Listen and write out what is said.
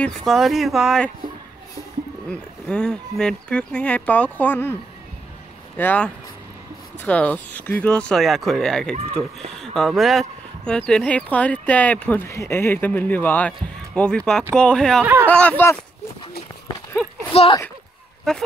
Helt fredelig vej. Med en bygning her i baggrunden. Ja. Træet skygget, så jeg kan ikke forstå det. Men det er en helt fredelig dag på en helt almindelig vej, hvor vi bare går her. Ah, fuck! Fuck! Hvad?